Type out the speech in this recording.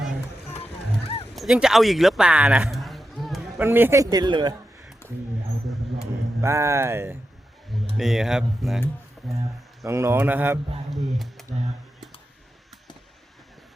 ยังจะเอาอีกเหรือปลานะ มันมีให้เห็นเลย ไป นี่ครับนะ น้องๆนะครับ